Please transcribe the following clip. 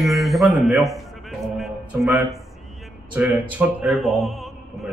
해봤는데요. 정말 제 첫 앨범 정말.